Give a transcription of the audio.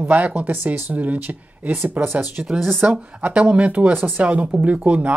Vai acontecer isso durante esse processo de transição. Até o momento o eSocial não publicou nada.